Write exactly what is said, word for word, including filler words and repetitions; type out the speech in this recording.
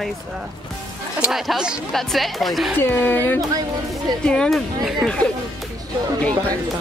A side hug, that's it.